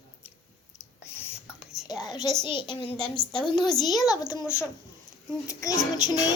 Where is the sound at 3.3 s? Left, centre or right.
Centre.